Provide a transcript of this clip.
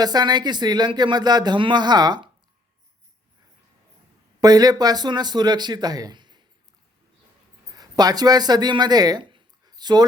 असा नाही की श्रीलंकेमधला धम्म हा पहिलेपासूनच सुरक्षित आहे. 5व्या सदीमध्ये चोल.